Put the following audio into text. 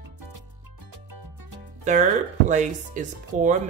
Third place is Pour.